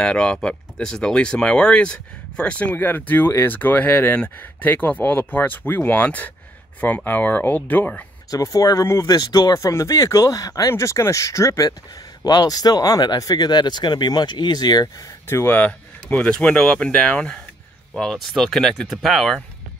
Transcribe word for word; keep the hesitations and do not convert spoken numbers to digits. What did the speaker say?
That off, but this is the least of my worries. First thing we gotta do is go ahead and take off all the parts we want from our old door. So before I remove this door from the vehicle, I'm just gonna strip it while it's still on it. I figure that it's gonna be much easier to uh, move this window up and down while it's still connected to power.